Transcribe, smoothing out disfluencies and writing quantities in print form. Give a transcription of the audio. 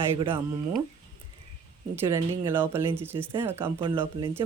కూడా అమ్మము. చూడండి, ఇంకా లోపల నుంచి చూస్తే కాంపౌండ్ లోపల నుంచి.